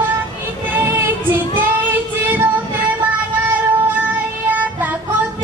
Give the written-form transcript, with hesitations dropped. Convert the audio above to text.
I te iti, te iti nō te Mangaroa i ata, ko te